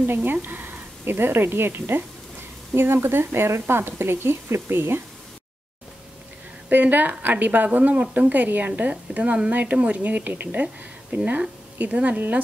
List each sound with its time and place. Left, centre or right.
0.0 s speech: right
6.7 s a woman's voice: right
9.5 s a woman's voice: right